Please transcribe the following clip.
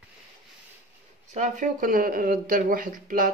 صافي وكنردها لواحد البلاطو.